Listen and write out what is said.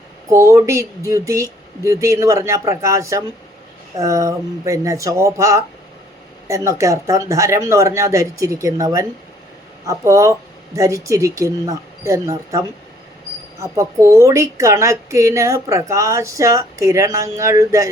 കോടി ദ്യുതി, ദ്യുതി എന്ന് പറഞ്ഞാൽ പ്രകാശം, പിന്നെ ശോഭ എന്നൊക്കെ അർത്ഥം. ധരം എന്ന് പറഞ്ഞാൽ ധരിച്ചിരിക്കുന്നവൻ, അപ്പോൾ ധരിച്ചിരിക്കുന്ന എന്നർത്ഥം. അപ്പോൾ കോടിക്കണക്കിന് പ്രകാശ കിരണങ്ങൾ.